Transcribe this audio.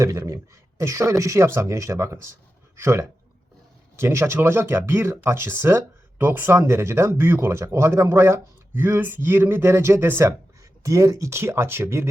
Miyim? Şöyle bir şey yapsam gençler, bakınız. Şöyle. Geniş açılı olacak ya, bir açısı 90 dereceden büyük olacak. O halde ben buraya 120 derece desem, diğer iki açı bir